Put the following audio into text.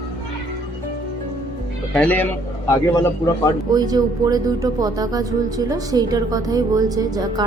तो पहले हम आगे वाला पूरा पार्ट। ওই যে উপরে দুটো পতাকা ঝুলছিল সেইটার কথাই বলছে।